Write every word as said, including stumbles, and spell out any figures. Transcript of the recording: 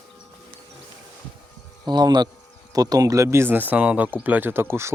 Главное, потом для бизнеса надо куплять таку.